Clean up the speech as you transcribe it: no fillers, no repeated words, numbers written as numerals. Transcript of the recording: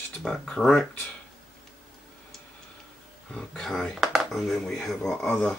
Just about correct. Okay, and then we have our other